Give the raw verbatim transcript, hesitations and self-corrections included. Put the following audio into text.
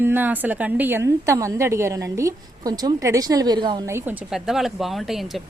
నిన్న అసలు కండి ఎంత మంది అడిగారునండి. కొంచెం ట్రెడిషనల్ వేర్గా ఉన్నాయి, కొంచెం పెద్దవాళ్ళకి బాగుంటాయి అని చెప్పి.